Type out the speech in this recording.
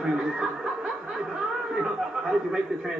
Transition? How did you make the transition?